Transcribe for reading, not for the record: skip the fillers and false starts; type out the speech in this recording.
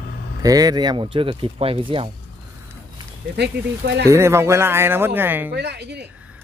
Thế thì em còn chưa kịp quay video. Thế thích thì quay lại. Tí này vòng quay lại là mất ngày. Quay lại chứ.